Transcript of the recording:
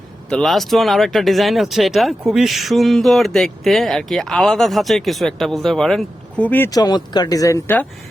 তো last one আরো একটা ডিজাইন হচ্ছে এটা, খুবই সুন্দর দেখতে আর কি, আলাদা ধাঁচের কিছু একটা বলতে পারেন। খুবই চমৎকার ডিজাইনটা।